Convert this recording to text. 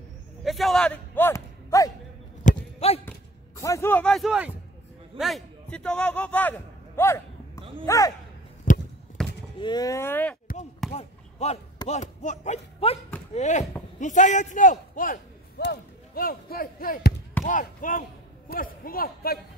Esse é o lado, hein? Bora, vai, vai. Mais uma aí. Vem, se tomar o gol, paga. Bora. Vem. Vamos, bora, bora, bora, bora. Vai, vai. Não sai antes não. Bora, vamos, vamos, vai, vai. Bora, vamos. Força, vambora, vai.